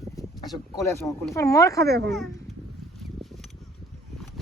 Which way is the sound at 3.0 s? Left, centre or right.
Centre.